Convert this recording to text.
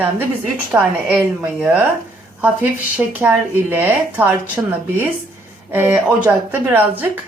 Biz 3 tane elmayı hafif şeker ile tarçınla biz ocakta birazcık.